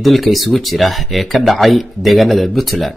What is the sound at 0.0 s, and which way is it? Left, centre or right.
Speech, centre.